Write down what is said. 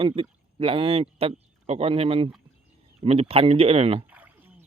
มันติดหลังตัดเอาก้อนให้มันจะพันกันเยอะเลยนะ